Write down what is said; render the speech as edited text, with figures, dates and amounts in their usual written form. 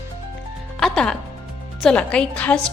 आता चला काही खास.